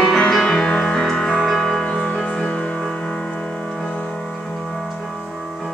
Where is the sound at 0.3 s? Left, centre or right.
Centre.